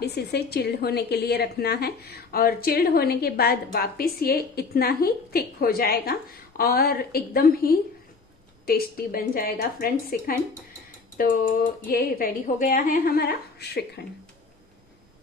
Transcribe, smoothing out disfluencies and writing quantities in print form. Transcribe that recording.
इसे चिल्ड होने के लिए रखना है और चिल्ड होने के बाद वापस ये इतना ही थिक हो जाएगा और एकदम ही टेस्टी बन जाएगा फ्रेंड्स श्रीखंड। तो ये रेडी हो गया है हमारा श्रीखंड।